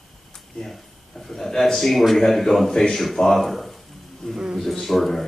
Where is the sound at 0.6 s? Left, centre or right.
Centre.